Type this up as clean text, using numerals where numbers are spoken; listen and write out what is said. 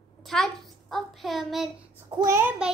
Types of pyramid: square.